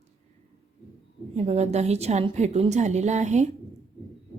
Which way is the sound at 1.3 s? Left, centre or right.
Right.